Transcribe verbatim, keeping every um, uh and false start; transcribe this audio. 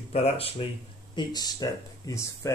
But actually each step is fair.